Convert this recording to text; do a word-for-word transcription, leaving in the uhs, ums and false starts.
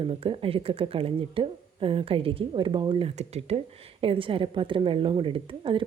നമുക്ക് അഴുക്കൊക്കെ കളഞ്ഞിട്ട് കഴുകി ഒരു ബൗളിനകത്തിട്ടിട്ട് ഏകദേശം അരപ്പാത്രം വെള്ളവും കൂടെ എടുത്ത് അതൊരു.